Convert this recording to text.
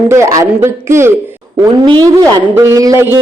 அன்புக்கு உன் மீது அன்பு இல்லையே.